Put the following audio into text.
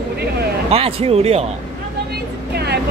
756啊。